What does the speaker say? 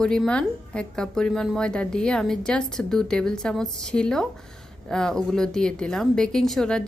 1 cup পরিমাণ ময়দা দিয়ে আমি জাস্ট 2 টেবিল চামচ ছিল ওগুলো দিয়ে দিলাম। Baking soda.